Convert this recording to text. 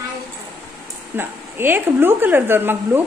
ना एक blue colour दवर, म्हाका ब्लू.